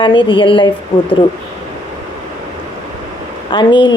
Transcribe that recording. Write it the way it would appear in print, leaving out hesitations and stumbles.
Real life కూతురు. అనిల్.